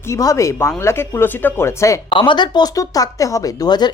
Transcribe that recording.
কিভাবে বাংলাকে কুলসিত করেছে। আমাদের প্রস্তুত থাকতে হবে। 2000।